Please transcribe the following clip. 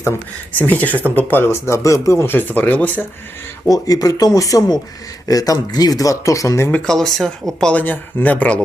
Там сміття щось там допалювалося, аби воно щось зварилося. О, і при тому всьому там днів два точно не вмикалося опалення, не брало.